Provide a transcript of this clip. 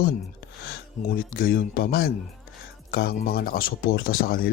Ngunit gayon pa man, kang mga nakasuporta sa kanila.